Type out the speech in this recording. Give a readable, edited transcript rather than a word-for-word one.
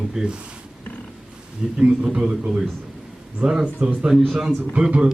Які ми зробили колись. Зараз це останній шанс вибороти.